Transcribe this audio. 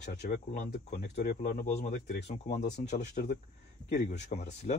Çerçeve kullandık. Konnektör yapılarını bozmadık. Direksiyon kumandasını çalıştırdık. Geri görüş kamerasıyla.